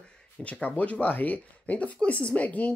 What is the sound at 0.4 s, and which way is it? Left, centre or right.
A woman's voice, left.